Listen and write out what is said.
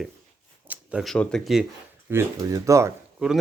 Так що такі відповіді. Так, курник.